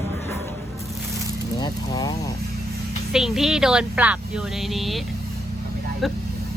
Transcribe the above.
เนื้อแท้ สิ่งที่โดนปรับอยู่ในนี้ ก็ไม่ได้